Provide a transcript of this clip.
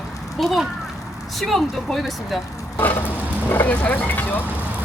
모범 시범 좀 보이겠습니다. 이걸 잘할 수 있죠.